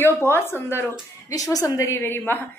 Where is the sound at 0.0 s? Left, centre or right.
Left.